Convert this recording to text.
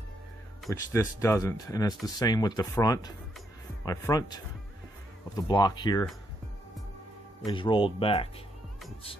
which this doesn't. And it's the same with the front. My front of the block here is rolled back. It's